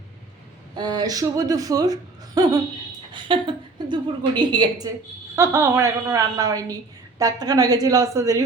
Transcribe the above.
শুভ দুপুর। দুপুর গড়িয়ে গেছে, আমার এখনো রান্না হয়নি। ডাক্তারখানা গেছিল, দেরি।